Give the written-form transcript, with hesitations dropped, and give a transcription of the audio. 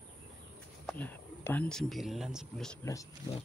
8, 9, 10, 11, 12.